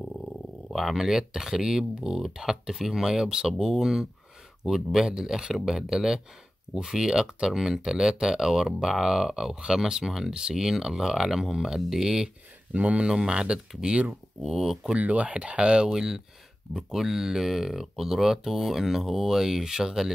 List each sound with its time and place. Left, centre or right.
0.7 s speech: centre
12.7 s speech: right
13.3 s speech: right
14.4 s speech: centre
15.0 s speech: right
15.9 s speech: centre
16.7 s speech: centre